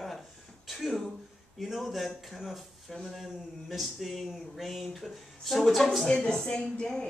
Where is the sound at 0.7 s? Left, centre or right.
Centre.